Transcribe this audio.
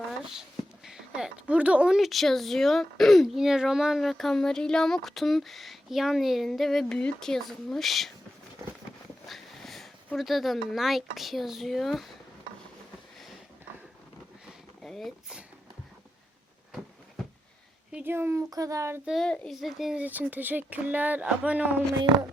Var. Evet, burada 13 yazıyor. Yine Roman rakamlarıyla ama kutunun yan yerinde ve büyük yazılmış. Burada da Nike yazıyor. Evet. Videom bu kadardı. İzlediğiniz için teşekkürler. Abone olmayı